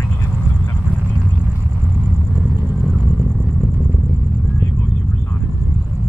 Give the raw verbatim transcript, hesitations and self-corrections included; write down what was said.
Vehicle is supersonic.